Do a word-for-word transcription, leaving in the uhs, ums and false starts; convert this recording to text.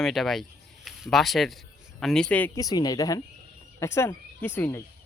এটা ভাই বাঁশের, আর নিচে কিছুই নেই, দেখেন, দেখছেন, কিছুই নেই।